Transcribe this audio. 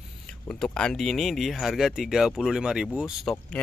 Untuk Andi ini di harga 35.000, stoknya.